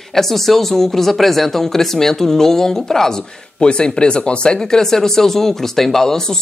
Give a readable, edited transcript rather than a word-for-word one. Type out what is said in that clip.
é se os seus lucros apresentam um crescimento no longo prazo, pois se a empresa consegue crescer os seus lucros, tem balanço